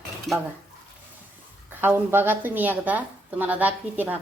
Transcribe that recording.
बघा, खाऊन बघा तुम्ही एकदा, तुम्हाला दाखविते भाकर.